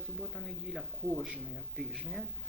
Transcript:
Субота-неділя кожного тижня.